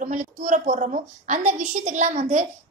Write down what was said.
இல்லை தூர போடுறோமோ அந்த விஷயத்துக்கெல்லாம் வந்து.